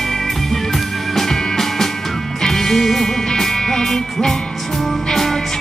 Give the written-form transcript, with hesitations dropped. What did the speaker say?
그대여 아무 걱정하지.